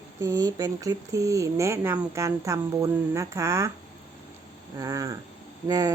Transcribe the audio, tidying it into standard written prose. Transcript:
นี้เป็นคลิปที่แนะนำการทำบุญนะคะ